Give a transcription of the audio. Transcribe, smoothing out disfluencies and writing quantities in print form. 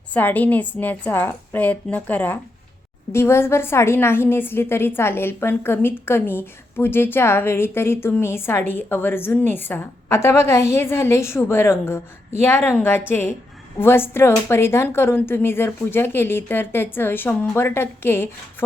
साडी नेसण्याचा प्रयत्न करा. दिवसभर साडी नाही नेसली तरी चालेल, पण कमीत कमी पूजेच्या वेळी तरी तुम्ही साडी आवर्जून नेसा. आता बघा, हे झाले शुभ रंग. या रंगाचे वस्त्र परिधान करून तुम्ही जर पूजा केली तर त्याचं 100%